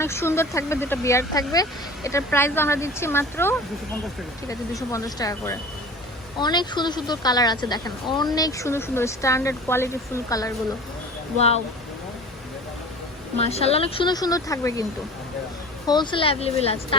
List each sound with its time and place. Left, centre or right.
0.0 s a woman's voice: centre
13.4 s a woman's voice: centre
15.9 s a woman's voice: centre